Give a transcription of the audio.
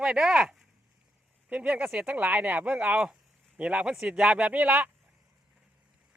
ไว้เด้อ เพี้ยนๆ เกษตรทั้งหลายเนี่ย เบิ่งเอา นี่ละเพิ่นฉีดยาแบบนี้ละ